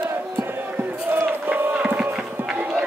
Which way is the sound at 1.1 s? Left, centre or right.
Right.